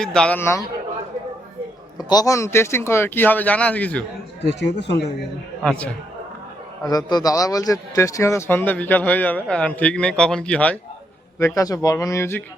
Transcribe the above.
দাদার নাম। তো কখন টেস্টিং কি হবে জানা আছে কিছু? টেস্টিং তো সন্ধ্যা হয়ে যাবে। আচ্ছা আচ্ছা, তো দাদা বলছে টেস্টিং হতে সন্ধ্যে বিকাল হয়ে যাবে, এখন ঠিক নেই কখন কি হয়। দেখতে পাচ্ছ বর্মন মিউজিক।